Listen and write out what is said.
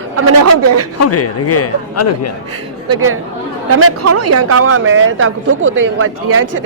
အမနဲ့ဟုတ်တယ်။ ဟုတ်တယ်တကယ်အဲ့လိုဖြစ်နေ။ တကယ်ဒါပေမဲ့ခေါ်လို့အရမ်းကောင်းရမယ်ဒါဒုကိုတဲ့ရင်ကအရမ်းချစ်။